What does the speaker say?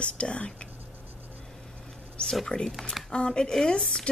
This deck. So pretty. It is